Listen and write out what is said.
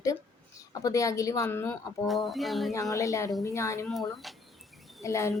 അപ്പോൾ ദേ അഖിൽ വന്നു. അപ്പോൾ ഞങ്ങളെല്ലാവരും കൂടി, ഞാനും മോളും എല്ലാവരും.